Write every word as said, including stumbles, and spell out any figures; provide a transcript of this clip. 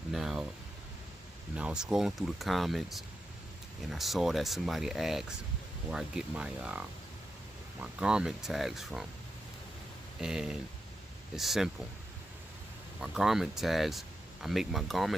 Now, now I was scrolling through the comments and I saw that somebody asked where I get my uh, my garment tags from. And it's simple. My garment tags, I make my garment